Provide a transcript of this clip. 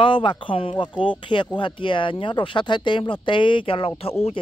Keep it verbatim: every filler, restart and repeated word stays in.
Và không và cô kia cô hạt tiền nhớ đồ sát thái tem lo tê cho lòng thấu.